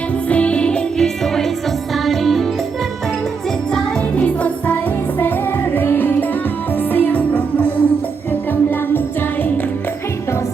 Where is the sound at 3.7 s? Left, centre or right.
Centre.